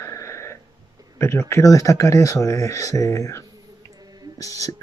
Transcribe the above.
Pero quiero destacar eso, es.